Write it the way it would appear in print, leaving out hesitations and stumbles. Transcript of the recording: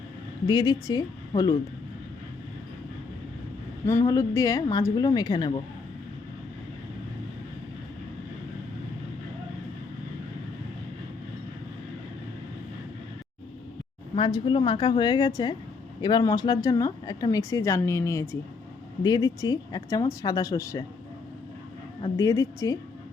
দিয়ে দিচ্ছি হলুদ। নুন হলুদ দিয়ে মাছগুলো মেখে নেব। মাছগুলো মাখা হয়ে গেছে। এবার মশলার জন্য একটা মিক্সি জার নিয়ে নিয়েছি। দিয়ে দিচ্ছি 1 চামচ সাদা সর্ষে আর দিয়ে দিচ্ছি।